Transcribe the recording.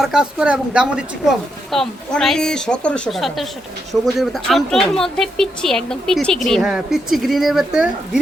কাজ করে এবং দামও দিচ্ছি কম। কম। অনলি 1700 টাকা। 1700 টাকা। সবুজের ভিতরে ছোটর মধ্যে পিচ্ছি, একদম পিচ্ছি গ্রিন। হ্যাঁ, পিচ্ছি গ্রিনের ভিতরে।